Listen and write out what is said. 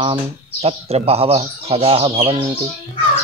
तत्र बहवः खगाः भवन्ति।